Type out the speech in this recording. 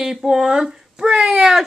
Form. Bring out